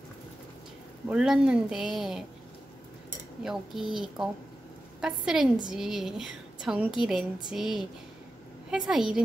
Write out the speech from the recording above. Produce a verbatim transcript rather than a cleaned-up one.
몰랐는데 여기 이거 가스렌지, 전기렌지 회사 이름.